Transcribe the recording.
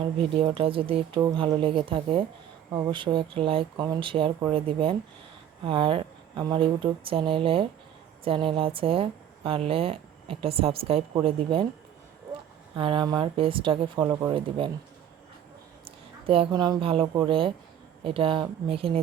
ভিডিওটা যদি একটু ভালো লেগে থাকে অবশ্যই একটা like, comment, share করে দিবেন। আর আমার ইউটিউব চ্যানেল আছে, পারলে একটা সাবস্ক্রাইব করে দিবেন আর আমার পেজটাকে ফলো করে দিবেন। তো এখন আমি ভালো করে এটা মেখে।